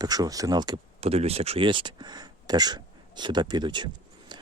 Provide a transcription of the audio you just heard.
Якщо сигналки подивлюсь, якщо є, теж сюди підуть.